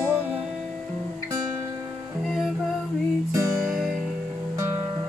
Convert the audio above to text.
Every day.